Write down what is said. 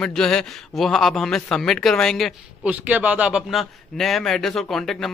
जो है वो आप हमें सबमिट करवाएंगे। उसके बाद आप अपना नेम, एड्रेस और कॉन्टैक्ट नंबर।